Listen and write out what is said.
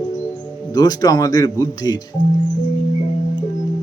দোষটা আমাদের বুদ্ধির।